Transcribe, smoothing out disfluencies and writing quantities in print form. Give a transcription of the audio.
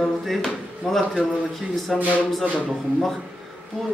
Değil, Malatya'daki insanlarımıza da dokunmak. Bu